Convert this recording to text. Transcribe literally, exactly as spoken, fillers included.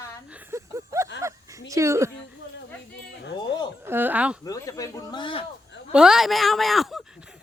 ชื่อ โอ้ เออเอา หรือว่าจะเป็นบุญมาก เฮ้ย ไม่เอาไม่เอา